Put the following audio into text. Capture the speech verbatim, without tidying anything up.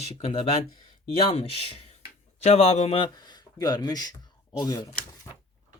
Şıkkında ben yanlış cevabımı görmüş oluyorum.